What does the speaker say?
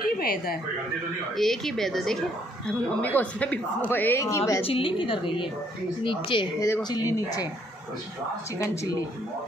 एक ही बेड है, एक ही बेड है। देखिए मम्मी को उसमें भी एक ही बेड। चिल्ली किधर गई है? नीचे, ये देखो। चिल्ली नीचे, चिकन चिल्ली।